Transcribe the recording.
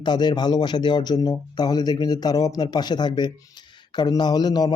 তাদের ভালোবাসা দেওয়ার জন্য, তাহলে দেখবেন যে তারাও আপনার পাশে থাকবে। কারণ না হলে নর্মাল।